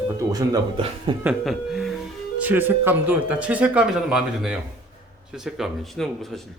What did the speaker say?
또 오셨나 보다. 칠 색감도 일단 칠 색감이 저는 마음에 드네요. 칠 색감이 신혼부부 사실.